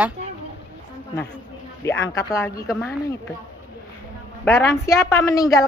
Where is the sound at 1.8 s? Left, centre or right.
Centre.